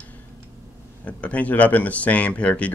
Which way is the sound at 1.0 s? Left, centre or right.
Centre.